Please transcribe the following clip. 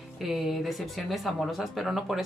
Decepciones amorosas, pero no por eso.